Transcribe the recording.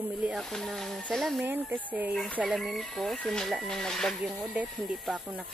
Bumili ako ng salamin kasi yung salamin ko simula nung nagbagyong Odette, hindi pa ako.